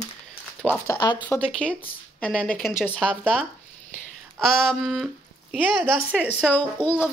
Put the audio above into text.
to have to add for the kids, and then they can just have that. Yeah, that's it. So all of